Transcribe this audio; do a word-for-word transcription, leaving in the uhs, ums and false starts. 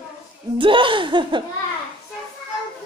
Да. Да.